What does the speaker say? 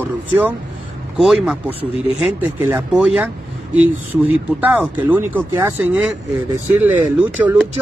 Corrupción, coimas por sus dirigentes que le apoyan y sus diputados que lo único que hacen es decirle Lucho, Lucho.